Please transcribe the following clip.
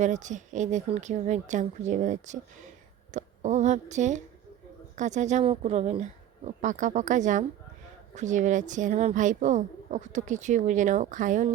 বেড়াচ্ছে। এই দেখুন কীভাবে জাম খুঁজে বেড়াচ্ছে। তো ও ভাবছে কাঁচা জাম ও কুড়োবে না, ও পাকা পাকা জাম খুঁজে বেড়াচ্ছে। আর আমার ভাইপো, ও তো কিছুই বোঝে না, ও খায়ও নি।